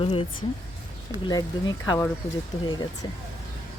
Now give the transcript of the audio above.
হয়েছে, এগুলো একদমই খাওয়ার উপযুক্ত হয়ে গেছে।